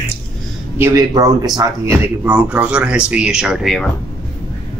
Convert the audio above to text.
ये भी एक ब्राउन के साथ ही है, देखिए ब्राउन ट्राउजर है इसका, ये शर्ट है ये वाला।